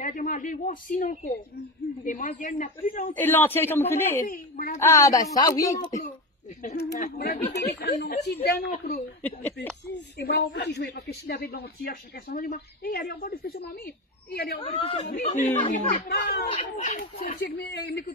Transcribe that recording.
La di amoin, alé oir si néna ankor. É moin la di, na pi lanti. É lanti i tonm brilé. Ah, bah sa, oui. Moin la vidé lé grin lanti dan lanklo. É moin, mon ti zoué, parske si lavé lanti, a shak instan, moin di, é, alé, ankor de fé son mami. É alé, ankor de fé son mami. I voulé pa sorti èk mi,